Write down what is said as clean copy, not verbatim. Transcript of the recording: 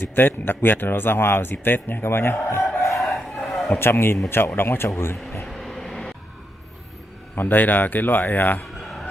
Dịp Tết, đặc biệt là nó ra hoa vào dịp Tết nhé các bác nhé. 100.000 một chậu, đóng vào chậu gửi. Còn đây là cái loại.